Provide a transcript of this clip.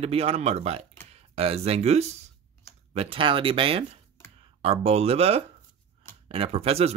To be on a motorbike. Zangoose, Vitality Band, Arboliva, and a Professor's